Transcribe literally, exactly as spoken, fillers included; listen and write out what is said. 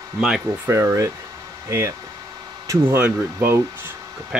microfarad at two hundred volts.